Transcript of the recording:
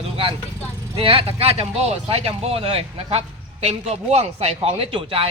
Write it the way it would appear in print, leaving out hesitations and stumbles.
ดูกัน นี่ฮะตะกร้าจัมโบ้ไซส์จัมโบ้เลยนะครับ เต็มตัวพ่วงใส่ของได้จุใจ